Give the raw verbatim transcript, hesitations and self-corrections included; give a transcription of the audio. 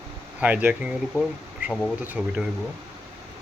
Hijacking এর উপর সম্ভবত ছবিটা হইব।